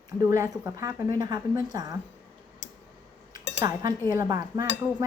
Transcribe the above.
ดูแลสุขภาพกันด้วยนะคะเพื่อนๆจ๋า สายพันธุ์เอระบาดมากลูกแม่